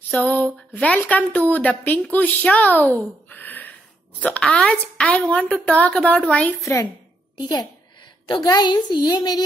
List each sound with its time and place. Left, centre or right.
0.1 s a woman's voice: centre
4.4 s speech: centre
5.1 s a woman's voice: centre
6.6 s a woman's voice: left
8.3 s a woman's voice: left